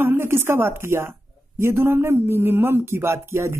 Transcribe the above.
हमने किसका बात किया, ये दोनों हमने मिनिमम की बात किया।